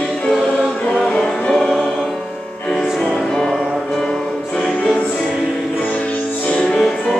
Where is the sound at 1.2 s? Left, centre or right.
Centre.